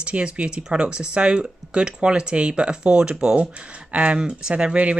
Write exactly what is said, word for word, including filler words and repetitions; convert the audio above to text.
Tia's Beauty products are so good quality but affordable. Um, so they're really,